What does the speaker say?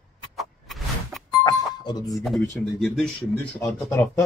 O da düzgün bir biçimde girdi. Şimdi şu arka tarafta.